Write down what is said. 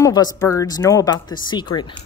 Some of us birds know about this secret.